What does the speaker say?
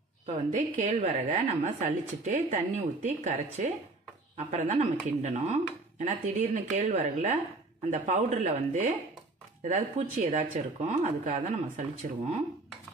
இப்போ வந்து கேழ்வரகை நம்ம சலிச்சுட்டு தண்ணி ஊற்றி கரைச்சி அப்புறம் தான் நம்ம கிண்டணும். ஏன்னா திடீர்னு கேழ்வரகுல அந்த பவுடரில் வந்து ஏதாவது பூச்சி ஏதாச்சும் இருக்கும், அதுக்காக தான் நம்ம சலிச்சிருவோம்.